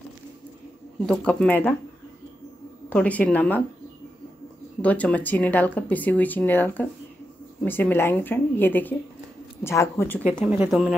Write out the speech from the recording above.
2 cup मैदा, थोड़ी सी नमक, 2 चम्मच चीनी डालकर, पिसी हुई चीनी डालकर इसे मिलाएंगे फ्रेंड। ये देखिए झाग हो चुके थे मेरे 2 मिनट।